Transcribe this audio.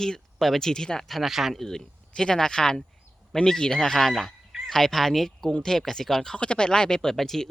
เปิดบัญชีที่ธนาคารอื่น ที่ธนาคาร มันมีกี่ธนาคารล่ะ ไทยพาณิชย์กรุงเทพกสิกรเขาก็จะไปไล่ไปเปิดบัญชี